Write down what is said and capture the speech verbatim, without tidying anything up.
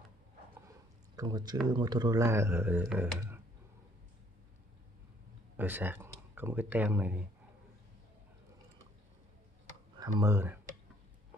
Không có chữ Motorola ở, ở, ở, ở sạc, có một cái tem này thì Hammer này.